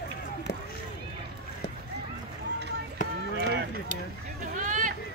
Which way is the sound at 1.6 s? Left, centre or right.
Left.